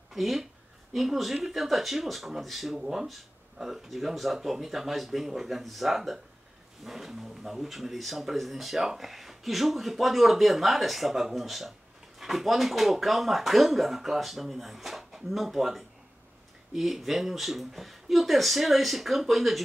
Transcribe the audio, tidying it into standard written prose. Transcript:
E, inclusive, tentativas como a de Ciro Gomes, digamos atualmente a mais bem organizada na última eleição presidencial, que julgo que pode ordenar esta bagunça, que podem colocar uma canga na classe dominante. Não podem. E vendem um segundo. E o terceiro é esse campo ainda de